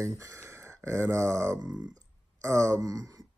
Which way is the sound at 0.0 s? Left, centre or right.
Right.